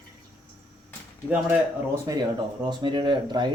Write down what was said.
ഇത് നമ്മുടെ റോസ്മേരിയാണ് കേട്ടോ. റോസ്മേരിയുടെ ഡ്രൈ.